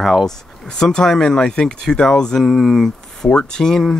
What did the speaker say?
House sometime in, I think, 2014.